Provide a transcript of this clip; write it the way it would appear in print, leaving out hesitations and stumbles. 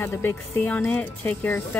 Have the big C on it. Take your